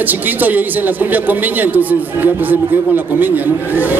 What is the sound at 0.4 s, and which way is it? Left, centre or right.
A man's voice, right.